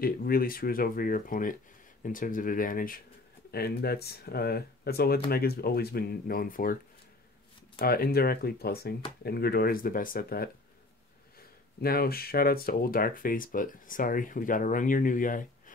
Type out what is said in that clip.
It really screws over your opponent in terms of advantage, and that's all what Mega's always been known for. Indirectly plussing, and Gredora is the best at that. Now, shoutouts to old Darkface, but sorry, we gotta run your new guy.